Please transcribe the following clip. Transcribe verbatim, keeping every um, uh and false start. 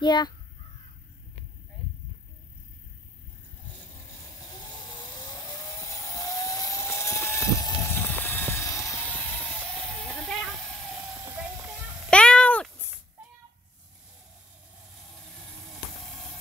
Yeah. Ready? You're gonna bounce. You ready to bounce? Bounce!